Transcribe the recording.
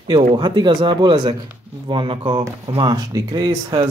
Jó, hát igazából ezek vannak a második részhez.